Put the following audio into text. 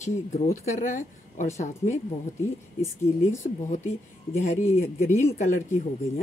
अच्छी ग्रोथ कर रहा है और साथ में बहुत ही इसकी लीव्स बहुत ही गहरी ग्रीन कलर की हो गई हैं।